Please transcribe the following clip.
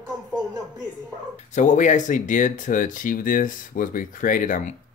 So what we actually did to achieve this was we created a